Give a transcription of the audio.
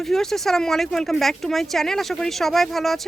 Viewers, আসসালামু আলাইকুম, welcome back to my channel. আশা করি সবাই ভালো আছেন।